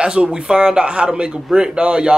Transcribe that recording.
That's what we found out how to make a brick, dog.